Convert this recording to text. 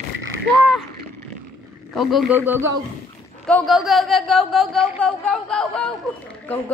Yeah. Go, go, go, go, go. Go, go, go, go, go, go, go, go, go, go, go. Go, go.